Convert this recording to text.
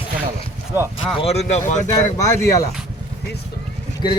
బాగా తీయాలా.